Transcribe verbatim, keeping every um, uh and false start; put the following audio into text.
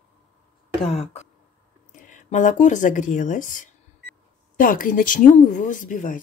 Так, молоко разогрелось. Так, и начнем его взбивать.